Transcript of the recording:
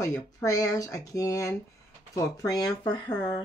For your prayers again, for praying for her.